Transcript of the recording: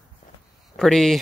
Pretty